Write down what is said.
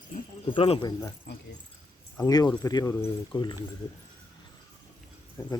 குற்றாலம் போயிருந்தேன். ஓகே. அங்கேயும் ஒரு பெரிய ஒரு கோயில் இருந்தது.